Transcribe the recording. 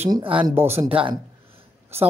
And Bosentan. Some